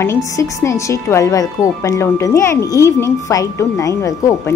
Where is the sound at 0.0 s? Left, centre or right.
Centre.